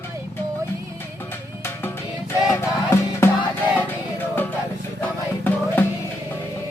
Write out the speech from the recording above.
అయిపోయి. పీల్చే గాలి, తాగే నీరు కలుషితమైపోయి.